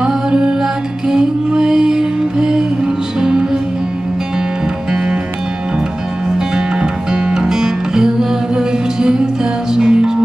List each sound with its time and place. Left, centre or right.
0.0 s music: centre
6.5 s music: centre